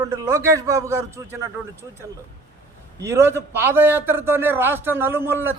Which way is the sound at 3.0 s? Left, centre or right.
Centre.